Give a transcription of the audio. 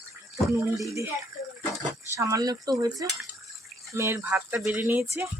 একটু নুন দিয়ে দিই, সামান্য একটু হয়েছে। মেয়ের ভাতটা বেড়ে নিয়েছি।